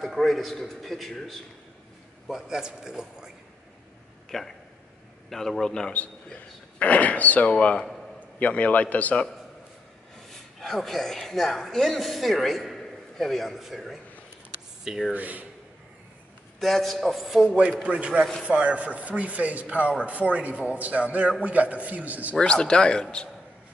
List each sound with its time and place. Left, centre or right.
0.0 s a woman's voice: centre
2.2 s a man's voice: centre
4.3 s a woman's voice: centre
5.7 s a man's voice: centre
5.9 s speech: left
7.5 s speech: centre
8.4 s speech: left
10.6 s a woman's voice: centre
15.1 s a man's voice: right
16.5 s a woman's voice: centre
17.5 s a man's voice: right
22.4 s speech: centre